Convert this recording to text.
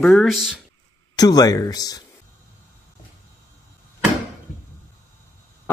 Two layers.